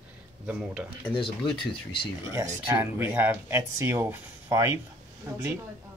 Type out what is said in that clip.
the motor. And there's a Bluetooth receiver on there too, and we have HC05, I believe.